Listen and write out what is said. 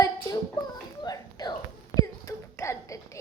പാവട്ടോ, എന്തും കണ്ടിട്ട്.